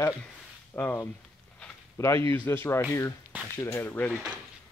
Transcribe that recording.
But I use this right here. I should have had it ready.